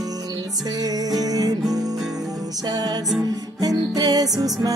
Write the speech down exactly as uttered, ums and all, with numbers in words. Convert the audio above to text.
Mil semillas entre sus manos.